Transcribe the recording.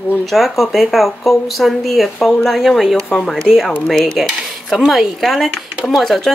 換咗一個比較高身啲嘅煲啦，因為要放埋啲牛尾嘅。咁啊，而家呢，咁我就將。